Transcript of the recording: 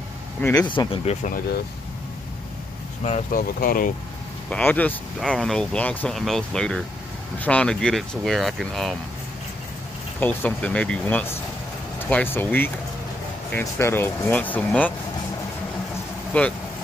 I mean, this is something different, I guess. Smashed avocado. But I'll just, I don't know, vlog something else later. I'm trying to get it to where I can post something maybe once, twice a week instead of once a month. But